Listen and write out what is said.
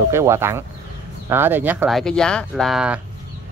Cái quà tặng. Đó, thì nhắc lại cái giá là.